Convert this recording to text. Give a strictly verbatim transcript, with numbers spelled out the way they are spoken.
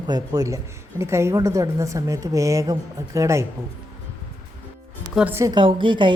കുഴപ്പമില്ല. ഇനി കൈ കൊണ്ട് തൊടുന്ന സമയത്ത് വേഗം കേടായിപ്പോവും. കുറച്ച് കൗകി കൈ.